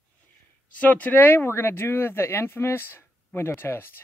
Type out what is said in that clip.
So today we're going to do the infamous window test.